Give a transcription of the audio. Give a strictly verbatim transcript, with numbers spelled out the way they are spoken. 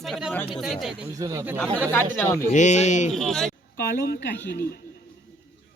কলম কাহিনী।